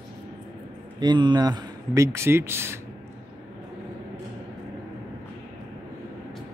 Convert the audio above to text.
in big seeds.